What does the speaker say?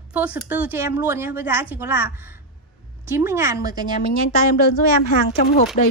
Phô tư cho em luôn nhé, với giá chỉ có là 90.000. Mời cả nhà mình nhanh tay em đơn giúp em, hàng trong hộp đầy.